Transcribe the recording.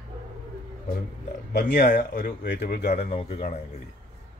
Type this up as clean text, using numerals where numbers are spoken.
ഭംഗിയായ ഒരു vegetable garden നമുക്ക് കാണാൻ കഴിയും.